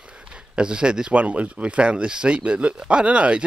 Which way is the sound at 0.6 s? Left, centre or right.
Right.